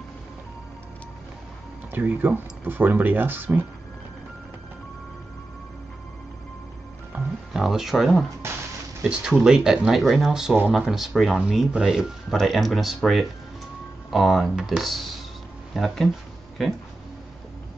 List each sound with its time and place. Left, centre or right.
1.9 s speech: right
7.1 s music: right
7.5 s speech: centre